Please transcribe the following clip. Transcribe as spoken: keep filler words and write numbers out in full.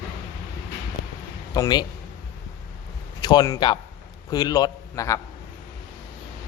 ตรงนี้ ชนกับพื้นรถนะครับ